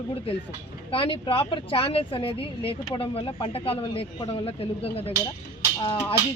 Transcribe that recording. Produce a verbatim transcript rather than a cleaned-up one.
కూడా తెలుసు. కానీ ప్రాపర్ ఛానల్స్ అనేది లేకపోవడం వల్ల, పంట కాలువలు లేకపోవడం వల్ల తెలుగు గంగ దగ్గర ఆ, అది.